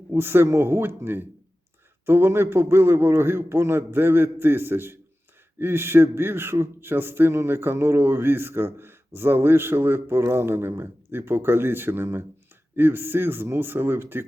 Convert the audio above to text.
Усемогутній, то вони побили ворогів понад 9 тисяч і ще більшу частину Никанорового війська залишили пораненими і покаліченими, і всіх змусили втікати.